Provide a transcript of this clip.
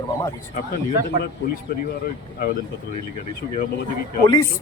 કરવામાં આવી છે. આપના નિવેદન બાદ પોલીસ પરિવારો એક આવેદનપત્ર રેલી કરી, શું કહેવા બાબતે કંઈ કહેવા? પોલીસ.